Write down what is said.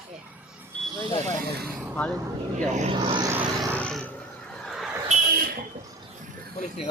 પોલીસની.